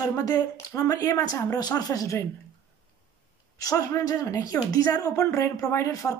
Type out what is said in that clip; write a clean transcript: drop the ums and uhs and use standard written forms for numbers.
मध्ये नम्बर एमा छ हाम्रो surface drain. Surface drain भनेको के हो? These are open drain provided for.